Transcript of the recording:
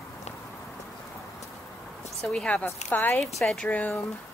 So we have a 5-bedroom,